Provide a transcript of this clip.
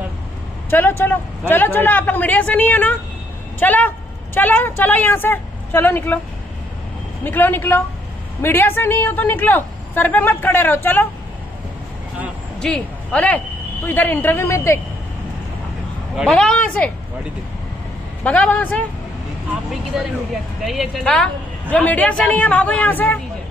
चलो चलो चलो चलो, आप लोग मीडिया से नहीं है ना? चलो चलो चलो यहाँ से चलो, निकलो निकलो निकलो। मीडिया से नहीं हो तो निकलो, सर पे मत खड़े रहो, चलो जी। अरे तू इधर इंटरव्यू में देख, भगा वहां से, भगा वहां से। आप भी किधर है मीडिया? जाइए, चलिए। हाँ, जो मीडिया से नहीं है भागो यहाँ से।